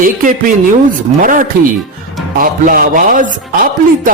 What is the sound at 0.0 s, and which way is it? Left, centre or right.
A man's voice, right.